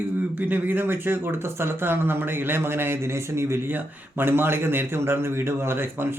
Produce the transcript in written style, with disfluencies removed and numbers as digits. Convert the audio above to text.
പിന്നെ വീതം വെച്ച് കൊടുത്ത സ്ഥലത്താണ് നമ്മുടെ ഇളയ മകനായ ദിനേശൻ ഈ വലിയ മണിമാളിക, നേരത്തെ ഉണ്ടായിരുന്ന വീട് വളരെ എക്സ്പാൻഷൻ.